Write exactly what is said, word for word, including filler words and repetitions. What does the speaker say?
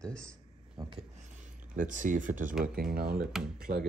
This. Okay, let's see if it is working now. Let me plug it.